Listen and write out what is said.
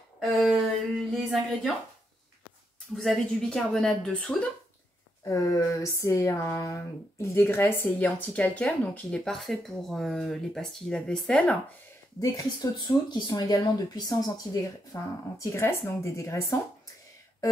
Les ingrédients, vous avez du bicarbonate de soude. Il dégraisse et il est anti-calcaire, donc il est parfait pour les pastilles à vaisselle. Des cristaux de soude qui sont également de puissance anti-graisse, donc des dégraissants.